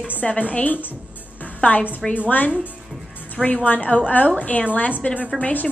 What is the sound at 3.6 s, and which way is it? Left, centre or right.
A woman's voice, left.